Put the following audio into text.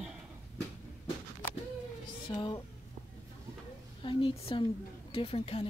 So I need some different kind